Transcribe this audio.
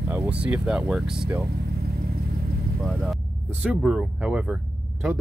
We'll see if that works still. But the Subaru, however, towed the